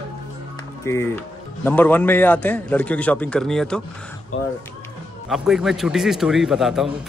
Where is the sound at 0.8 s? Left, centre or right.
Centre.